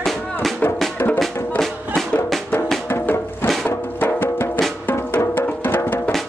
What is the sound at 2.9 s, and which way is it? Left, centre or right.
Music, left.